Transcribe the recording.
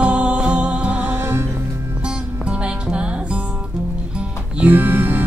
2番いきます。